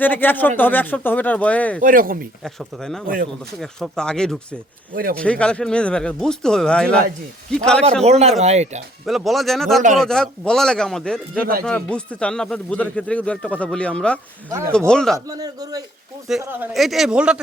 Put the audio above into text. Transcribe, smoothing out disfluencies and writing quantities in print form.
এটা কি এক সপ্তাহ হবে? এক সপ্তাহ হবে এটার বয়স? ওই রকমই। এক সপ্তাহ, তাই না? মাশাআল্লাহ, দর্শক, এক সপ্তাহ আগেই ঢুকছে। ওইরকমই। সেই কালেকশন মেয়ে ভাই বুঝতে হবে ভাই, জি ভাই, জি। আবার কি কালেকশন ভোল্ডার ভাই এটা। বলা যায় না, তারপরেও যাই হোক বলা লাগে আমাদের, যেহেতু আপনারা বুঝতে চান না, আপনাদের বোঝার ক্ষেত্রে দু একটা কথা বলি আমরা। তো ভোল্ডার, এই ভোল্ডারটা।